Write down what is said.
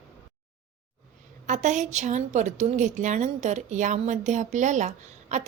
आता हे छान परतून घेतल्यानंतर यामध्ये आपल्याला आता